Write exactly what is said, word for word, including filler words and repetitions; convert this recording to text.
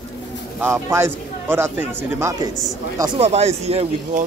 uh, price other things in the markets. Kasu Baba is here with us.